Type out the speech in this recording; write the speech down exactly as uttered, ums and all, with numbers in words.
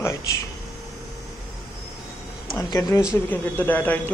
Right, and continuously we can get the data into.